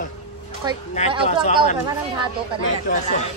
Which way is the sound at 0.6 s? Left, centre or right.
Centre.